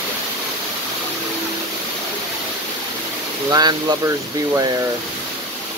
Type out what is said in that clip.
Landlubbers beware.